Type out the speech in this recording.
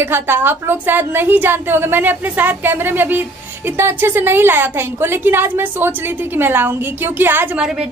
देखा था। आप लोग शायद नहीं जानते होंगे, मैंने अपने शायद कैमरे में अभी इतना अच्छे से नहीं लाया था इनको, लेकिन आज मैं सोच ली थी कि मैं लाऊंगी, क्योंकि आज हमारे बेटे।